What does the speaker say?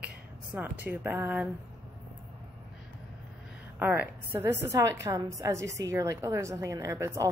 It's not too bad. All right, so this is how it comes. As you see, you're like, oh, there's nothing in there, but it's all